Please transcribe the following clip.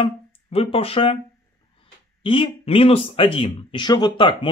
Выпавшая. И минус 1. Еще вот так.